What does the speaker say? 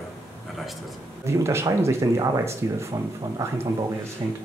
Erleichtert. Wie unterscheiden sich denn die Arbeitsstile von Achim von Borries und